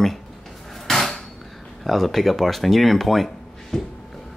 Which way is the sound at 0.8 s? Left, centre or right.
Centre.